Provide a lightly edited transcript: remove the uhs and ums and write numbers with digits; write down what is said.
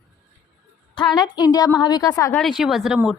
ठाण्यात इंडिया महाविकास आघाडीची वज्रमूठ.